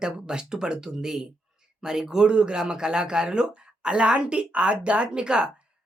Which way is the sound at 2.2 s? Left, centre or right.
Right.